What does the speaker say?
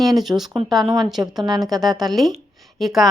నేను చూసుకుంటాను అని చెబుతున్నాను కదా తల్లి. ఇక.